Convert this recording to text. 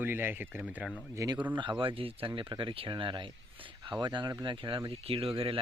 ठेवलेली आहे शेतकरी मित्रांनो, जेणेकरून हवा जी चांगल्या प्रकारे खेळणार आहे. हवा चांगल्या प्रकारे खेळणार म्हणजे कीड वगैरे.